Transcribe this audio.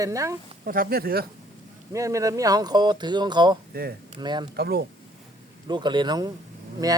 ล่นหยัง โทรศัพท์เมียถือ เมียมีแต่เมียของเขาถือของเขา เด้ แม่น กับลูก ลูกก็เล่นของแม่